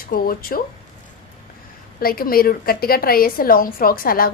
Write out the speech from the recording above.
కోవచ్చు. లైక్ మీరు గట్టిగా ట్రై చేస్తే లాంగ్ ఫ్రాక్స్ అలా.